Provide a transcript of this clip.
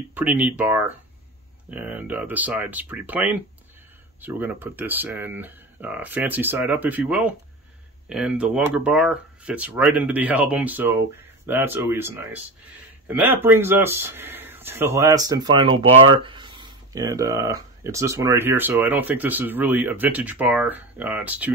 Pretty neat bar. And this side's pretty plain. So we're going to put this in fancy side up, if you will. And the longer bar fits right into the album, so that's always nice. And that brings us to the last and final bar. And it's this one right here. So I don't think this is really a vintage bar. It's too